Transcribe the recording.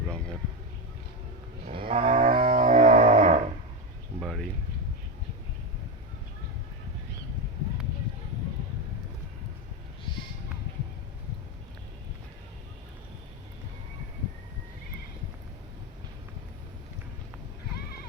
রঙের বাড়ি।